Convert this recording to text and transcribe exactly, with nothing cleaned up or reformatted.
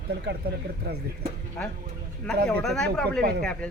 काढताना परत त्रास देतात. हा? नाही, एवढा त्रास देतात लवकर नाही प्रॉब्लेम येत काय आपल्याला.